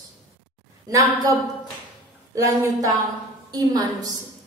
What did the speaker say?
Nangkeb lanyutang i manusa.